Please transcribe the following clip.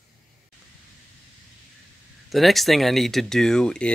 The next thing I need to do